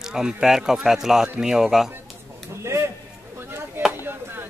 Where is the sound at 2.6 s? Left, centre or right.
Right.